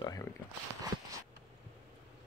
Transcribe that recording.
So here we go.